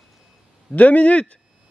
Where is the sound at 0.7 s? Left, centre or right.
Left.